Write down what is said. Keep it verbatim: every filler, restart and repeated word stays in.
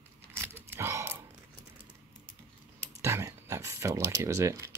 Oh, damn it, that felt like it was it.